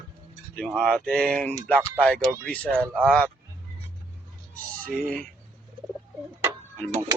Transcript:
Ito yung ating Black Tiger Grizzle at si ano bang